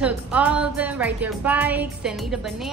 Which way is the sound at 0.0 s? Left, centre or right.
Centre.